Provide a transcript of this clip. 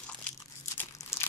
(no speech)